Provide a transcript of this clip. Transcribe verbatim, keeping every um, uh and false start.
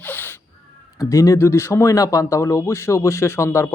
দিনে যদি সময় না পান, তাহলে অবশ্যই অবশ্যই সন্ধ্যার।